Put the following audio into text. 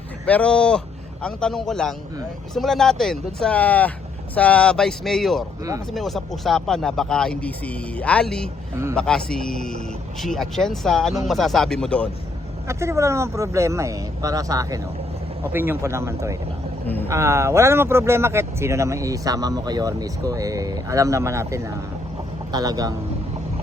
Pero ang tanong ko lang, simulan natin dun sa Vice Mayor. Diba? Kasi may usap-usapan na baka hindi si Ali, baka si Chi Atienza. Anong masasabi mo doon? Actually, wala namang problema eh. Para sa akin, oh. Opinion ko naman to eh, di ba? Wala namang problema kahit sino naman isama mo kay Yorme Isko, eh, alam naman natin na talagang